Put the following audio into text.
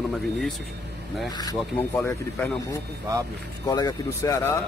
Meu nome é Vinícius, né? Estou aqui com um colega aqui de Pernambuco, Fábio, colega aqui do Ceará.